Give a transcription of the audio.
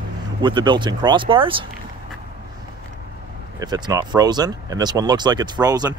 With the built-in crossbars, if it's not frozen, and this one looks like it's frozen.